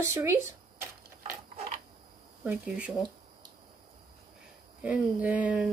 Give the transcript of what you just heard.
Accessories, like usual. And then